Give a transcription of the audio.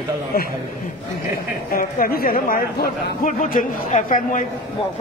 ตลอดไป แต่พี่เสี่ยสมัยพูดถึงแฟนมวยบอก